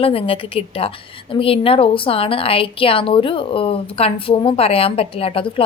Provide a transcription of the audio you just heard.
നിങ്ങൾക്ക് കിട്ടുക. നമുക്ക് ഇന്ന റോസാണ് അയക്കുക എന്നൊരു കൺഫേമും പറയാൻ പറ്റില്ല കേട്ടോ. അത്.